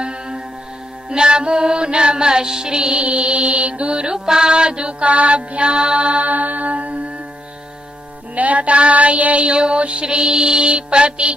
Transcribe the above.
नमो नमः श्री गुरुपादुकाभ्याम्। नताय यो श्रीपति।